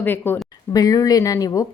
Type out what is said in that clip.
ಬೇಕು. ಬೆಳ್ಳುಳ್ಳಿನ ನೀವು.